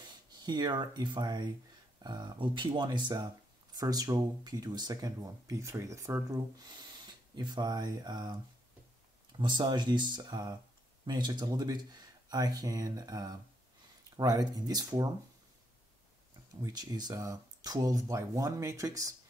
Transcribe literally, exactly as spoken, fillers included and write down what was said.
Here, if I, uh, well, P one is uh, first row, P two is second row, and P three the third row. If I uh, massage this uh, matrix a little bit, I can uh, write it in this form, which is a twelve by one matrix.